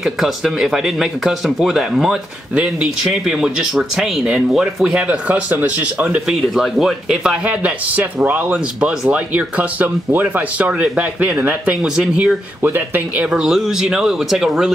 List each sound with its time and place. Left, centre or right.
0.0 s speech: centre
4.9 s speech: right
6.5 s speech: centre
7.4 s speech: centre
12.6 s speech: right
13.3 s speech: centre